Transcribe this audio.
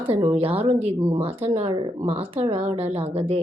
ಆತನು ಯಾರೊಂದಿಗೂ ಮಾತನಾಡಲಾಗದೆ.